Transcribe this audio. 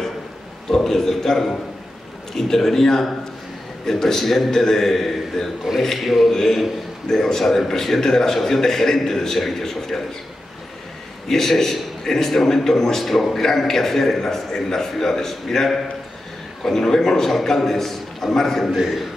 Propias del cargo. Intervenía el presidente del colegio, o sea, del presidente de la Asociación de Gerentes de Servicios Sociales. Y ese es en este momento nuestro gran quehacer en las ciudades. Mirad, cuando nos vemos los alcaldes, al margen de